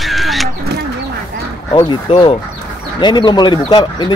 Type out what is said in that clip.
Oh gitu. Ya ini belum boleh dibuka pintunya.